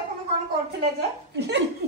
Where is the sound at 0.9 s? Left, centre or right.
Right.